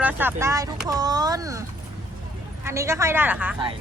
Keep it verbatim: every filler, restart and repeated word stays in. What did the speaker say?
รศัพท์ได้ทุกคน อันนี้ก็ห้อยได้เหรอคะ ใส่